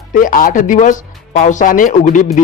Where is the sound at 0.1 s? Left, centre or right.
Left.